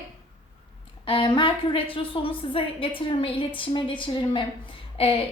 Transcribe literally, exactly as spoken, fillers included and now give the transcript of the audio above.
Merkür Retrosu onu size getirir mi, iletişime geçirir mi?